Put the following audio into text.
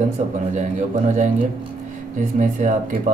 Open हो जाएंगे, जिसमें से आपके पास।